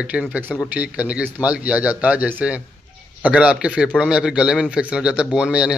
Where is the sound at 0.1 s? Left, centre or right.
Right.